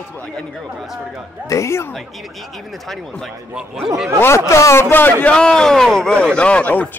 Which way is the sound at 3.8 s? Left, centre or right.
Centre.